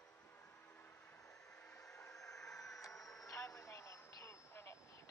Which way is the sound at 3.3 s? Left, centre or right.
Left.